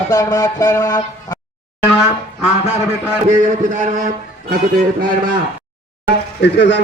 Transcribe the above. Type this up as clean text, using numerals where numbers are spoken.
నమః. ఆధారపీఠాయ నమః.